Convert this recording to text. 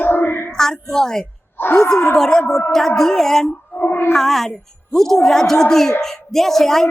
আর কয় হুজুর ঘরে ভোটটা দিয়েন, আর হুজুররা যদি দেশে আই.